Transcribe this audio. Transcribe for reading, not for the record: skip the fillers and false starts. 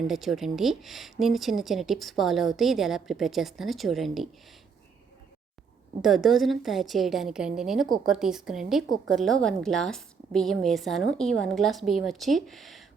చూడండి. నేను చిన్న చిన్న టిప్స్ ఫాలో అవుతూ ఇది ఎలా ప్రిపేర్ చేస్తానో చూడండి. దద్దోజనం తయారు చేయడానికండి నేను కుక్కర్ తీసుకునండి. కుక్కర్లో 1 గ్లాస్ బియ్యం వేసాను. ఈ 1 గ్లాస్ బియ్యం వచ్చి